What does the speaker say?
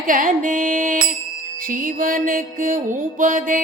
சிவனுக்கு.